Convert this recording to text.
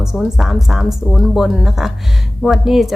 0330 บนนะคะ งวดนี้จะ